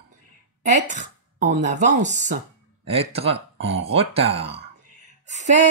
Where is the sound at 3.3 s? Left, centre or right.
Right.